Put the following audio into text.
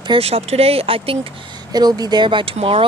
Repair shop today. I think it'll be there by tomorrow.